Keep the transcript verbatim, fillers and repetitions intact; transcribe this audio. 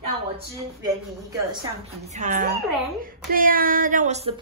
让我支援你一个橡皮擦。支援？对呀，让我。